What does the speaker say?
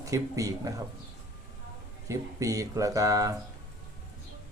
คลิปปีกนะครับ คลิปปีกแล้วก็